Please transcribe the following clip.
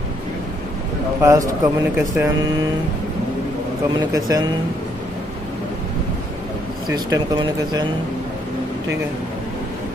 First communication, system communication, ठीक है।